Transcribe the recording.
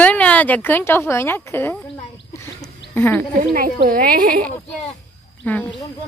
Nè, giờ khứ cho phở nhá khứ. Khứ này phở ấy.